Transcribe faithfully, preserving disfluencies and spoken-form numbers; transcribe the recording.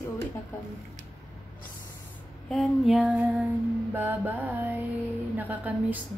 Uwi na kami. Yan, yan. Bye-bye. Nakakamiss.